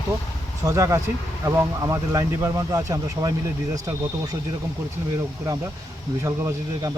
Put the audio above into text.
সজাগ আছি এবং আমাদের লাইন ডিপার্টমেন্টও আছে। আমরা সবাই মিলে ডিজাস্টার গত বছর যেরকম করেছিলাম, এরকম করে আমরা বিশালগড়বাসীদেরকে আমরা।